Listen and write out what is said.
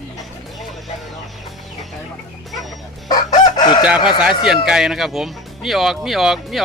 พูดจาภาษาเซียนไก่นะครับผม มีออก มีออก มี